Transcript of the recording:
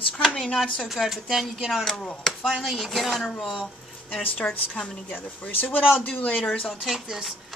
It's crummy, not so good, but then you get on a roll. Finally, you get on a roll, and it starts coming together for you. So what I'll do later is I'll take this